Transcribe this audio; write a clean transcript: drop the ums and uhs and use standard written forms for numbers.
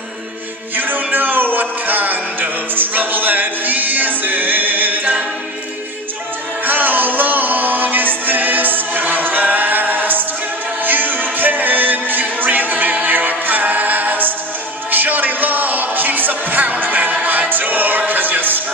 You don't know what kind of trouble that he's in. How long is this gonna last? You can keep reliving your past. Johnny Law keeps a pounding at my door, 'cause you.